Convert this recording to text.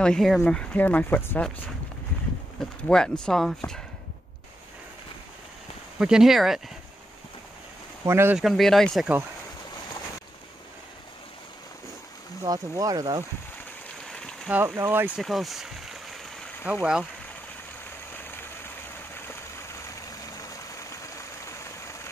Really hear my footsteps. It's wet and soft. We can hear it. Wonder there's going to be an icicle. There's lots of water though. Oh, no icicles. Oh well.